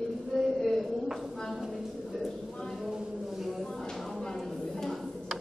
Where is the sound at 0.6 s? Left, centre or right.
Centre.